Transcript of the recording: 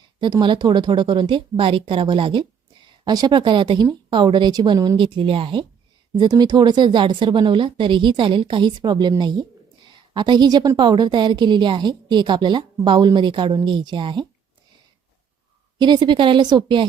तर तुम्हाला थोडं थोडं करून ते बारीक करावं लागेल. अशा प्रकारे आता ही मी पावडर याची बनवून घेतलेली आहे. जर तुम्ही थोडंसं जाडसर बनवलं तरीही चालेल, काहीच प्रॉब्लेम नाही. आता ही जी आपण पावडर तयार केलेली आहे ती एक आपल्याला बाउलमध्ये काढून घ्यायची आहे. ही रेसिपी करायला सोपी आहे.